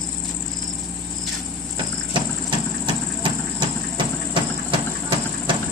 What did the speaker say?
(no speech)